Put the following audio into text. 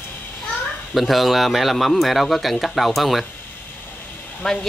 Bình thường là mẹ làm mắm mẹ đâu có cần cắt đầu phải không mẹ? Mình.